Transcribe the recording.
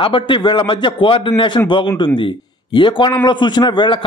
కాబట్టి వీళ్ల మధ్య కోఆర్డినేషన్ బాగుంటుంది. ఏ కోణంలో చూసినా వీళ్ల.